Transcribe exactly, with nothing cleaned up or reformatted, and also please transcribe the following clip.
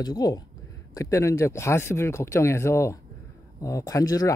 가지고 그때는 이제 과습을 걱정해서 어, 관주를.